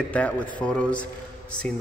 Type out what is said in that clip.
That with photos, seen.